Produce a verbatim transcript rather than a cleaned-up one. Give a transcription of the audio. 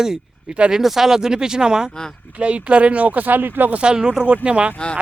ఇట్లా రెండు సార్లు దున్నిపించినామా, ఇట్లా ఇట్లా రెండు ఒకసారి ఇట్లా ఒకసారి లూటర్ కొట్టినామా.